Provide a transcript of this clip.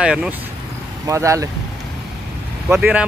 हेर्नुहोस् मजाले कति राम्रो।